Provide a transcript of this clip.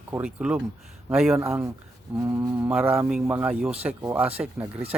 Curriculum. Ngayon ang maraming mga USEC o ASEC nag-resign.